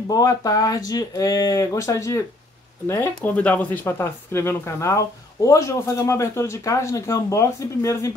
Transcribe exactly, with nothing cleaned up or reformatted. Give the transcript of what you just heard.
Boa tarde. É, gostaria de, né, convidar vocês para estar se inscrevendo no canal. Hoje eu vou fazer uma abertura de caixa, né, que é unboxing e primeiras impressões.